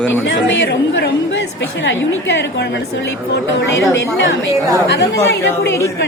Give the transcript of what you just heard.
எல்லாமே ரொம்ப ரொம்ப ஸ்பெஷலா யூனிக்கா இருக்கணும்னு சொல்லி போட்டோல இருந்து எல்லாமே அவங்க தான் இதை கூட எடிட்.